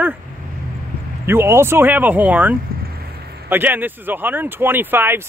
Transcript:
You also have a horn. Again, this is 125